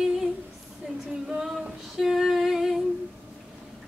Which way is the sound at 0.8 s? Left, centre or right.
Centre.